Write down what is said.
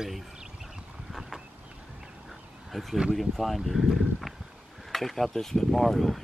Grave. Hopefully we can find it. Check out this memorial.